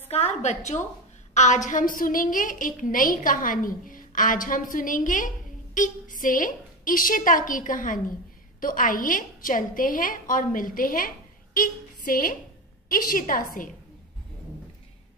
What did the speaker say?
नमस्कार बच्चों, आज हम सुनेंगे एक नई कहानी। आज हम सुनेंगे इ से इशिता की कहानी। तो आइए चलते हैं और मिलते हैं इ से इशिता से।